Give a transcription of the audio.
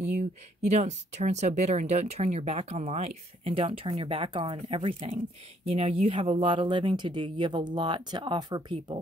You don't turn so bitter and don't turn your back on life and don't turn your back on everything. You have a lot of living to do. You have a lot to offer people.